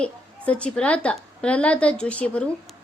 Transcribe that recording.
ಸಚಿವರಾದ ಪ್ರಹ್ಲಾದ ಜೋಶಿಯವರು.